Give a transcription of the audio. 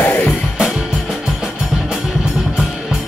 (no speech)